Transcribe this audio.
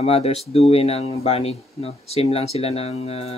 Mother's Dewey ng Bunny, no? Same lang sila ng